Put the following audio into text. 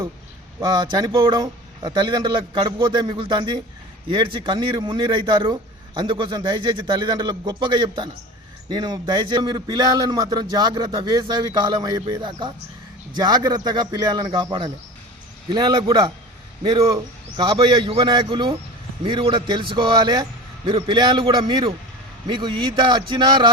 చనిపోవడం తల్లిదండ్రులకు కడుపుకోతే మిగులుతుంది, ఏడ్చి కన్నీరు మున్నీరు అవుతారు. అందుకోసం దయచేసి తల్లిదండ్రులకు గొప్పగా చెప్తాను నేను, దయచేసి మీరు పిల్లలను మాత్రం జాగ్రత్త, వేసవి కాలం అయిపోయేదాకా జాగ్రత్తగా పిల్లలను కాపాడాలి. పిల్లలకు కూడా మీరు కాబోయే యువ నాయకులు మీరు కూడా తెలుసుకోవాలి. మీరు పిల్లలు కూడా మీకు ఈత వచ్చినా.